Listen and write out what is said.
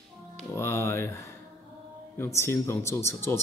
哇，用青铜做成。